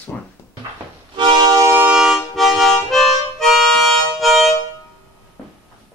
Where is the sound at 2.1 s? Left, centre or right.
Centre.